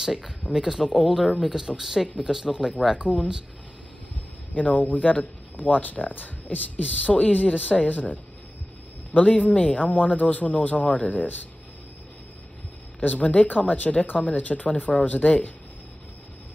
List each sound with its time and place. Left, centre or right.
0.0 s a sound: centre
0.5 s speech: centre
3.0 s speech: right
4.6 s speech: left
13.0 s speech: left